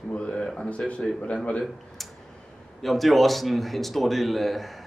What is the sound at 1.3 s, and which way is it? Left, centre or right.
Speech, centre.